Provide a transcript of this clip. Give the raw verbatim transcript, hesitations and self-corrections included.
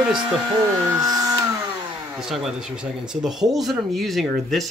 Notice the holes. Let's talk about this for a second. So the holes that I'm using are this.